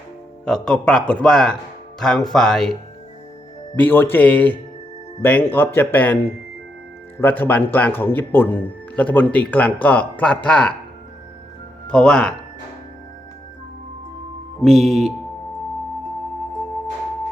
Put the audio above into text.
ก็ปรากฏว่าทางฝ่าย BOJ Bank of Japan รัฐบาลกลางของญี่ปุ่น รัฐมนตรีคลังก็พลาดท่า เพราะว่า มี